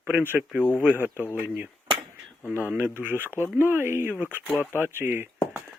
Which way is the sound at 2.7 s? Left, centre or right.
Right.